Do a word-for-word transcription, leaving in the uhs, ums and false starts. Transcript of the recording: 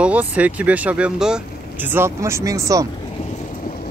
Тогуз, эки беш объемдо, жүз алтымыш миң сом.